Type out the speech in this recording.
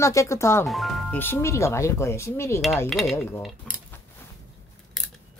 깨끗함. 10mm가 맞을 거예요. 10mm가 이거예요, 이거.